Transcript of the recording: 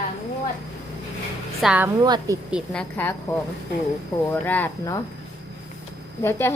3 งวด 3 งวดติดๆนะคะของปู่โคราชเนาะ เดี๋ยวจะ